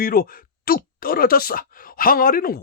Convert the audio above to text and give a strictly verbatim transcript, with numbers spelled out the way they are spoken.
위로 뚝 떨어졌어. 항아리는.